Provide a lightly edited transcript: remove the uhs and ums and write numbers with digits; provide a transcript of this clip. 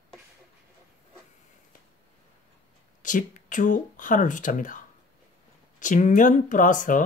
집주 하늘주자입니다. 집면 플러스.